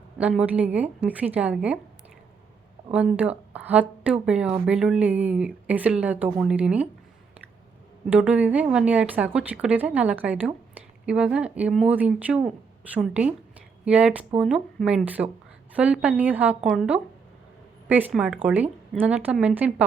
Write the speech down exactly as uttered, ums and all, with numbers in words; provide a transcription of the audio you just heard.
ನಾನು ಮೊದಲಿಗೆ ಮಿಕ್ಸಿ ಜಾರ್ಗೆ ಒಂದು ಹತ್ತು ಬೆಳ್ಳುಳ್ಳಿ ಹೆಸರು ತೊಗೊಂಡಿದ್ದೀನಿ. ದೊಡ್ಡದಿದೆ ಒಂದು ಎರಡು ಸಾಕು, ಚಿಕ್ಕದಿದೆ ನಾಲ್ಕೈದು. ಇವಾಗ ಮೂರು ಇಂಚು ಶುಂಠಿ, ಎರಡು ಸ್ಪೂನು ಮೆಣಸು, ಸ್ವಲ್ಪ ನೀರು ಹಾಕ್ಕೊಂಡು ಪೇಸ್ಟ್ ಮಾಡ್ಕೊಳ್ಳಿ. ನನ್ನ ಹತ್ರ ಮೆಣಸಿನ.